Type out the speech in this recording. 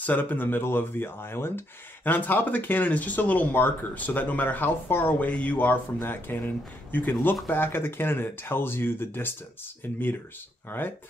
Set up in the middle of the island. And on top of the cannon is just a little marker so that no matter how far away you are from that cannon, you can look back at the cannon and it tells you the distance in meters, all right?